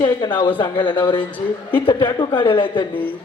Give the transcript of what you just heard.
आहे का नाव सांगायला नवऱ्यांची? इथं टॅटू काढायला आहे त्यांनी.